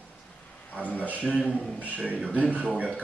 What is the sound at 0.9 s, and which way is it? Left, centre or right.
Speech, left.